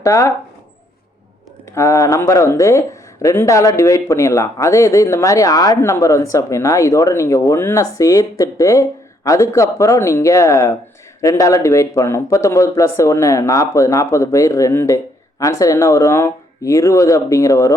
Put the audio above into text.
நம்பரை வந்து ரெண்டால் டிவைட் பண்ணிடலாம். அதே இது இந்த மாதிரி ஆட் நம்பர் வந்துச்சு அப்படின்னா இதோட நீங்கள் ஒன்றை சேர்த்துட்டு அதுக்கப்புறம் நீங்கள் ரெண்டால் டிவைட் பண்ணணும். 39 + 1 40, 40/2. ஆன்சர் என்ன வரும்? 20 அப்படிங்கிற வரும்.